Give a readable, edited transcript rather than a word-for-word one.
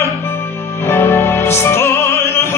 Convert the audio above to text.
Ist deine.